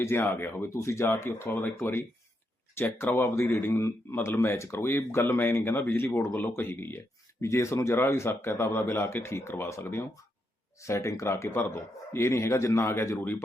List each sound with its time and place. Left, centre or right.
0.0 s speech: left
7.4 s speech: left